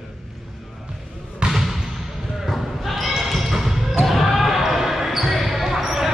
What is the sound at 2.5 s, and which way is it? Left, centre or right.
Basketball bounce, centre.